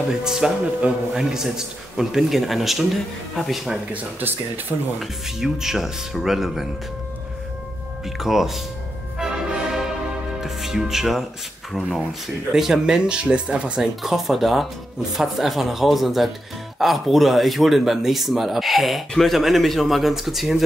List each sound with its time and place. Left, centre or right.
0.2 s a man's voice: centre
3.9 s speech: right
4.9 s speech: centre
8.2 s speech: centre
9.2 s music: centre
10.4 s a man's voice: centre
14.0 s speech: centre